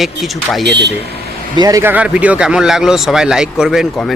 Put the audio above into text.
কিছু পাইয়ে দেবে। বিহারি কাকার ভিডিও কেমন লাগলো সবাই লাইক করবেন, কমেন্ট।